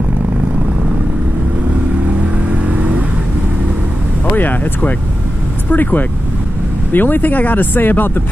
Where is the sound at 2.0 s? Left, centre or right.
Right.